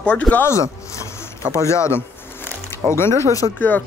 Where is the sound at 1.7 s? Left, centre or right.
Left.